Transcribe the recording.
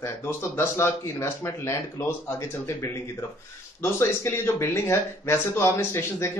है। दोस्तों 10 लाख की investment, land close. आगे चलते बिल्डिंग की तरफ। दोस्तों इसके लिए जो बिल्डिंग है, वैसे तो आपने स्टेशन देखे।